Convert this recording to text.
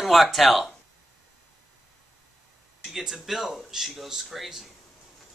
Wachtel. She gets a bill, she goes crazy.